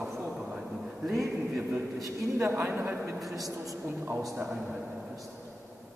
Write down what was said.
Vorbereiten. Leben wir wirklich in der Einheit mit Christus und aus der Einheit mit Christus?